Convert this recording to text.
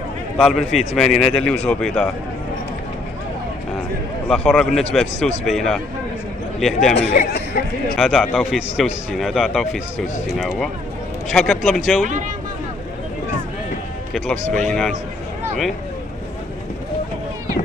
طالبين فيه 80. هذا اللي وجهه بيضاء. الآخر راه قلنا تباع ب 76. اللي حداه من الليل. هذا عطاو فيه 66، هذا عطاو فيه 66. ها هو. شحال كطلب انت ولي؟ كيطلب 70. انت.